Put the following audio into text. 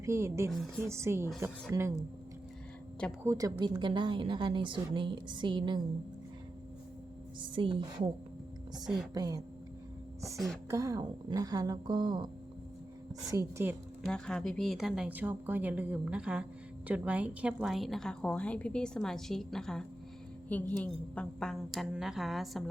พี่เด่นที่ 4 กับ 1 จับคู่จับวินกันได้นะคะ ในสูตรนี้ 4 1 4 6 4 8 4 9 นะคะ แล้วก็ 47 นะคะ พี่ๆท่านใดชอบก็อย่าลืมนะคะ จดไว้แคปไว้นะคะ ขอให้พี่ๆสมาชิกนะคะเฮงๆ ปังๆ กันนะคะสำหรับ